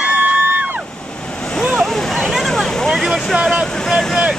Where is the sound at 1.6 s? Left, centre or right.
Centre.